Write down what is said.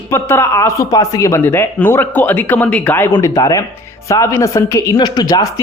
20ರ ಆಸುಪಾಸಿಗೆ ಬಂದಿದೆ. 100ಕ್ಕೂ ಅಧಿಕ ಮಂದಿ ಗಾಯಗೊಂಡಿದ್ದಾರೆ. ಸಾವಿನ ಸಂಖ್ಯೆ ಇನ್ನಷ್ಟು ಜಾಸ್ತಿ.